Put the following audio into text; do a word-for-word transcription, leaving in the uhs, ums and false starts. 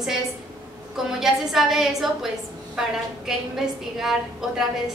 Entonces, como ya se sabe eso, pues, ¿para qué investigar otra vez?